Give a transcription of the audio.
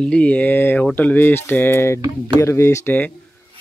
है, hotel waste है, beer waste है।